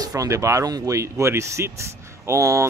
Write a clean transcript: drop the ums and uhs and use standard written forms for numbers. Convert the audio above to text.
From the bottom where it sits on.